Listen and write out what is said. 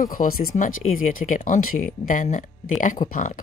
Course is much easier to get onto than the Aquapark.